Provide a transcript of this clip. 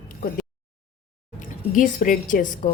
కొద్ది గీ స్ప్రెడ్ చేసుకో.